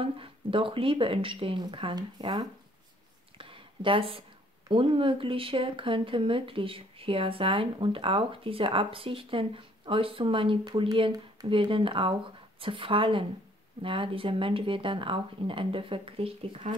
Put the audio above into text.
Doch Liebe entstehen kann, ja. Das Unmögliche könnte möglich hier sein und auch diese Absichten, euch zu manipulieren, werden auch zerfallen. Ja, dieser Mensch wird dann auch im Endeffekt richtig handeln.